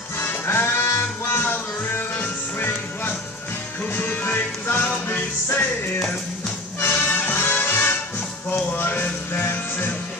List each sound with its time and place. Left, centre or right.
0.2 s music: left
0.8 s music: left
1.3 s music: left
6.9 s music: left